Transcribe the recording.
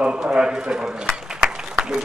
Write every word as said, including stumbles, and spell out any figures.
ಅಂತ ಹೇಳಕ್ ಇಷ್ಟಪಡ್ತೇನೆ.